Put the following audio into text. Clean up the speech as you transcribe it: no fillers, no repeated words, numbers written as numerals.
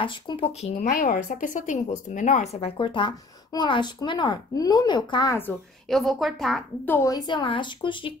Um pouquinho maior. Se a pessoa tem um rosto menor, você vai cortar um elástico menor. No meu caso, eu vou cortar dois elásticos de